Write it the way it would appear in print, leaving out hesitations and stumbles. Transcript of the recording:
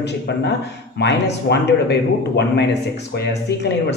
Differentiate பண்ணால் minus 1 divide by root 1 minus x square. Secant inverse.